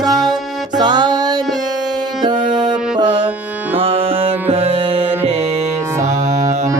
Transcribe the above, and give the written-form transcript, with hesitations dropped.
सा सा नि ध प म ग रे सा।